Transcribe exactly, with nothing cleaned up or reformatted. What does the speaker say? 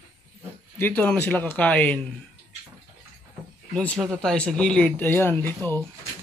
Dito naman sila kakain. Doon sila tatay sa gilid. Ayan, dito.